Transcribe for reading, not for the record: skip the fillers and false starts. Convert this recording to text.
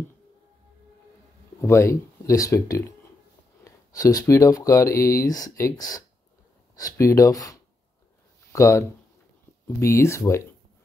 Y respectively. So speed of car A is x, speed of car B is y.